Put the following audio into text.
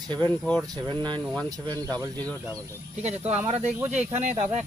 7479170088। ঠিক আছে, তো আমরা দেখবো যে এখানে দাদা।